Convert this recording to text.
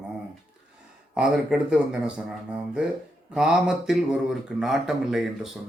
அதற்கடுத்து வந்து என்ன சொன்னான்னா வந்து காமத்தில் ஒருவருக்கு நாட்டம் இல்லை என்று சொன்னால்.